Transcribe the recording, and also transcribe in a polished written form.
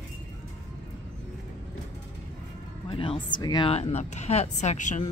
What else we got in the pet section?